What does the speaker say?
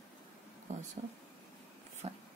Cos of phi.